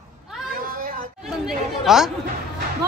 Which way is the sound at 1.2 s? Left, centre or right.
Centre.